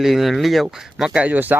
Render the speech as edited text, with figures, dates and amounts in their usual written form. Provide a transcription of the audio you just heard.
લઈ આવું. મકાઈ જો.